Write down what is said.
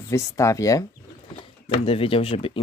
Wystawię. Będę wiedział, żeby im